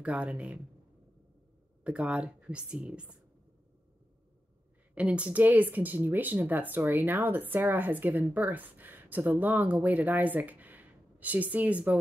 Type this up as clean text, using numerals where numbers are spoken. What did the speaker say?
God a name, the God who sees. And in today's continuation of that story, now that Sarah has given birth to the long-awaited Isaac, she sees both